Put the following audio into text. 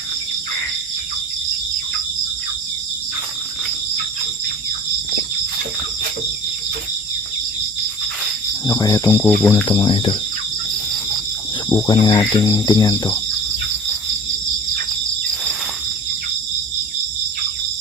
Ano kaya tong kubo na to, mga idol? Subukan nga natin tingnan to.